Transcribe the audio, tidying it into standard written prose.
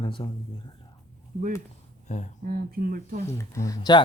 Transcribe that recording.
물. 예. 빗물통. 자.